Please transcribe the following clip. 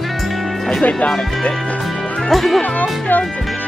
Have you been down into it?